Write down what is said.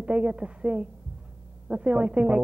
They get to see. That's the only thing they